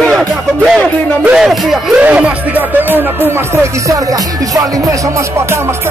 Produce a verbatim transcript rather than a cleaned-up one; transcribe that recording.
Κάθομαι και κλείνω με σοφία. Είμαστε γατεώνα που μας τρώει τη σάρκα. Εισβάλλει μέσα μας, πατά μας.